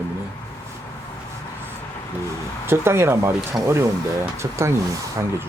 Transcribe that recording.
때문에 적당히란 말이 참 어려운데 적당히 당겨주.